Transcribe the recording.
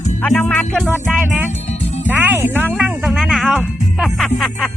เอาน้องมาร์ทขึ้นรถได้ไหม ได้ น้องนั่งตรงนั้นนะเอา